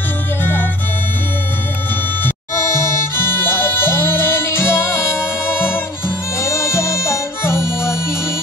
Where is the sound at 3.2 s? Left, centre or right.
Left.